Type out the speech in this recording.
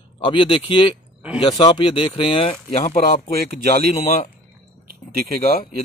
अब ये देखिए, जैसा आप ये देख रहे हैं, यहाँ पर आपको एक जाली नुमा दिखेगा। ये।